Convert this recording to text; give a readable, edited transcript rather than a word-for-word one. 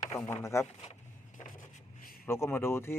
ต้องมันนะครับ เราก็มาดูที่